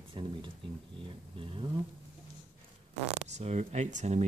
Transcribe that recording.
Centimeter thing here now. So 8 centimeters.